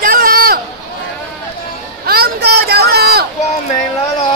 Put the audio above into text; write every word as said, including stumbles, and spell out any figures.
走啦！啱哥走啦！光明磊落。